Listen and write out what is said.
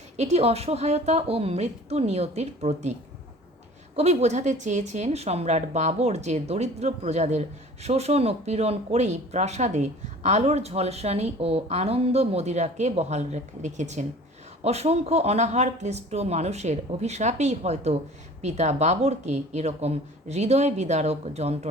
এটি অসহায়তা ও মৃত্যু নিয়তির প্রতীক। কবি বোঝাতে চেয়েছেন, সম্রাট বাবর যে দরিদ্র প্রজাদের শোষণ ও পীড়ন করেই প্রাসাদে আলোর ঝলসানি ও আনন্দ মদিরাকে বহাল রেখেছেন। অসংখ্য অনাহার ক্লিষ্ট মানুষের অভিশাপেই হয়তো পিতা বাবরকে এরকম হৃদয় বিদারক যন্ত্রণা।